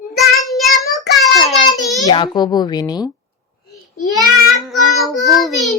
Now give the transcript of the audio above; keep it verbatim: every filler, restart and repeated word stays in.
ధాన్యము కలదని యాకోబు విని యాకోబు.